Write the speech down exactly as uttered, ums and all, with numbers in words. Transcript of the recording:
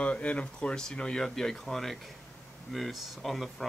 Uh, and of course, you know, you have the iconic moose on the front.